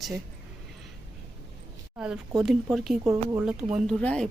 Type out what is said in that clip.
আর কদিন পর কি করবো বলো তো বন্ধুরা?